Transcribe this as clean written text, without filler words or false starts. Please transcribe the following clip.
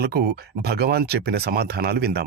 భగవాన్ చెప్పిన సమాధానాలు విందాం.